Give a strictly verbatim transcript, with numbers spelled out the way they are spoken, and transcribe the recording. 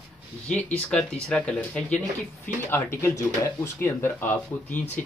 ये इसका तीसरा कलर है, यानी कि फी आर्टिकल जो है उसके अंदर आपको तीन से।